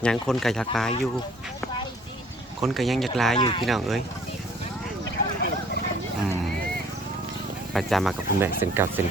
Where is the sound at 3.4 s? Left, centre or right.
Centre.